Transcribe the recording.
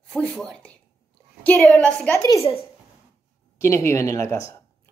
Fui fuerte. ¿Quiere ver las cicatrices? ¿Quiénes viven en la casa?